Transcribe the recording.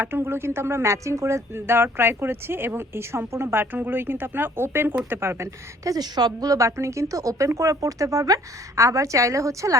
বাটনগুলো কিন্তু আমরা ম্যাচিং করে দেওয়ার ট্রাই করেছি এবং এই সম্পূর্ণ বাটনগুলোই কিন্তু আপনারা ওপেন করতে পারবেন, ঠিক আছে? সবগুলো বাটনই কিন্তু ওপেন করে পড়তে পারবেন। আবার চাইলে হচ্ছে।